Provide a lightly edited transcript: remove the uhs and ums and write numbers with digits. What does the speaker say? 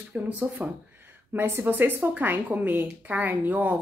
Porque eu não sou fã. Mas se vocês focar em comer carne, ovos,